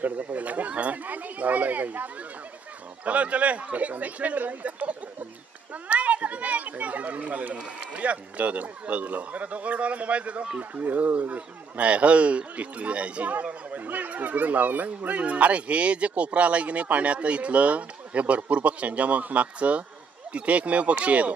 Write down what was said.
इकडचा पहिला का? हा. लावलाय काही? चलो चले. जाऊ दे बाजूला. मेरा 2 करोड़ वाला मोबाइल दे दो. टिटवी हो. नाही हो, टिटवी यायची. कुठे लावलाय कुठे? अरे, हे जे कोपरा आला की नाही पाण्यात इथलं, हे भरपूर पक्ष्यांच्या मागचं, तिथे एकमेव पक्षी येतो.